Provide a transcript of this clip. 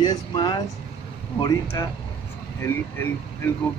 Y es más, ahorita el